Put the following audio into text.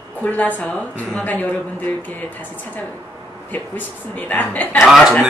골라서 조만간 여러분들께 다시 찾아뵙고 싶습니다. 아, 좋네요.